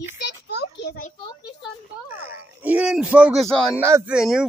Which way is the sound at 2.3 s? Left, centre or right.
Centre.